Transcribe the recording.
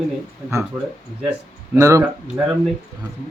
नाही, पण ते थोडं जास्त नरम. नरम नाही.